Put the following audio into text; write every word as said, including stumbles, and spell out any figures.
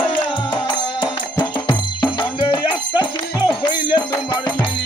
মনে আত্মা শুদ্ধ হইলে তোমার।